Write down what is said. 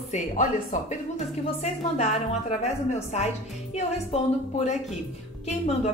Olha só, perguntas que vocês mandaram através do meu site e eu respondo por aqui. Quem mandou a